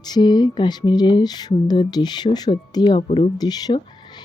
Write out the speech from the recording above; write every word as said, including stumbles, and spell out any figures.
কাশ্মীরের সুন্দর দৃশ্য, সত্যি অপরূপ দৃশ্য।